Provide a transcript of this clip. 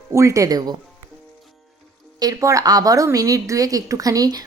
উল্টে দেব। এরপর আবারও মিনিট দুয়েক একটুখানি।